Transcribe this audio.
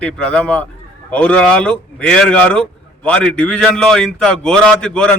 ప్రథమ పౌరురాలు మేయర్ గారు వారి డివిజన్లో ఇంత ఘోరాతి ఘోరం.